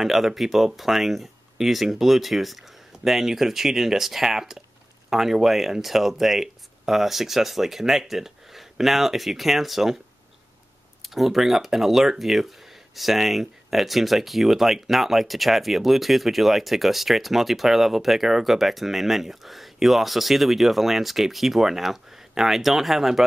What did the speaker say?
Other people playing using Bluetooth, then you could have cheated and just tapped on your way until they successfully connected. But now if you cancel, we'll bring up an alert view saying that it seems like you would not like to chat via Bluetooth. Would you like to go straight to multiplayer level picker or go back to the main menu? You also see that we do have a landscape keyboard now. Now I don't have my brother.